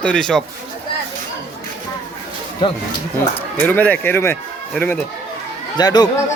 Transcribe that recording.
তৈরি সব। এ রুমে দেখ, এ রুমে, এ রুমে দেখ, যা ঢুক।